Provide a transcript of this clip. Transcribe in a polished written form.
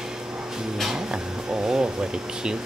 Yeah. Oh, what a cute